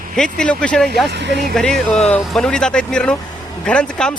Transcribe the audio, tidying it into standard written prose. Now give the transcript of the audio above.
हेच ते लोकेशन आहे. याच ठिकाणी घरे बनवली जात आहेत मित्रांनो. घरांचं काम.